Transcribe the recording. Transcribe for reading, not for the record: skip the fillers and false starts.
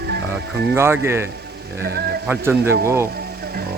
건강하게 발전되고.